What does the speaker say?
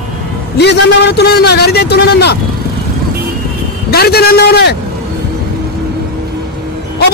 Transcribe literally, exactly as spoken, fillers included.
নিয়ে যান না, মানে তুলে নেন না, গাড়িতে তুলে নেন না, গাড়িতে নেন না। মানে।